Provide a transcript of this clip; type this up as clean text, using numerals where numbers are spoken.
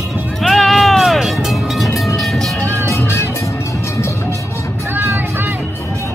Hey!